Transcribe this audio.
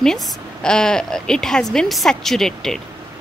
Means it has been saturated.